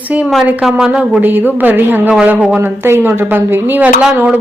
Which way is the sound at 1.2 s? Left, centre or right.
Right.